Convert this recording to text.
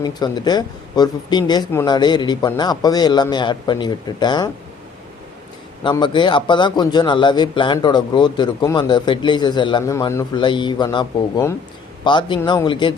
Mix வந்துட்டு ஒரு 15 டேஸ்க்கு முன்னாடியே ரெடி பண்ணேன். அப்போவே எல்லாமே ஆட் பண்ணி விட்டுட்டேன். நமக்கு அப்போ தான் கொஞ்சம் நல்லாவே பிளான்ட்டோட க்ரோத் இருக்கும். அந்த ஃபெர்டிலைசர்ஸ் எல்லாமே மண் ஃபுல்லாக ஈவனாக போகும். பார்த்தீங்கன்னா உங்களுக்கே.